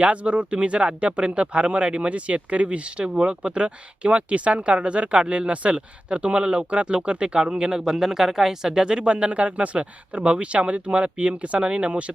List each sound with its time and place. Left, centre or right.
0.0 s speech: right
7.7 s speech: centre
8.8 s speech: right